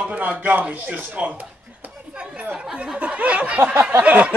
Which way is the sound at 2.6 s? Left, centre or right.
Centre.